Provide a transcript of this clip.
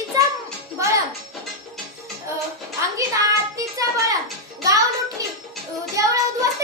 बळम, अंगी हत्तीचा बळम, गाव लुटली, देवळ उद्ध्वस्त.